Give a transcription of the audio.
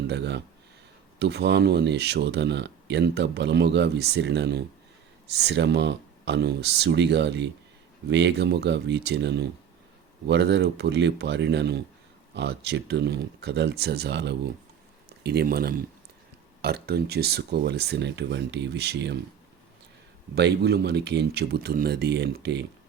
ఉండగా తుఫాను అనే శోధన ఎంత బలముగా విసిరినను, శ్రమ అను సుడిగాలి వేగముగా వీచినను, వరదలు పొర్లి పారినను ఆ చెట్టును కదల్చజాలవు. ఇది మనం అర్థం చేసుకోవలసినటువంటి విషయం. బైబిల్ మనకేం చెబుతున్నది అంటే,